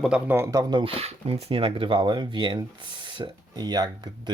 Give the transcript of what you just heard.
Bo dawno, dawno już nic nie nagrywałem, więc jak